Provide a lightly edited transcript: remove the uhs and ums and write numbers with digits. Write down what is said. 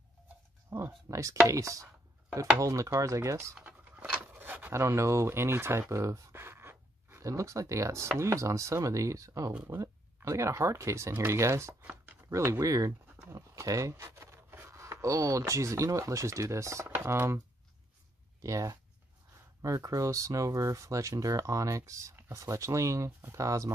Oh, nice case. Good for holding the cards, I guess. I don't know any type of... It looks like they got sleeves on some of these. Oh, what? Oh, they got a hard case in here, you guys. Really weird. Okay. Oh, Jesus. You know what? Let's just do this. Yeah. Murkrow, Snover, Fletchinder, Onix, a Fletchling, a Cosmog.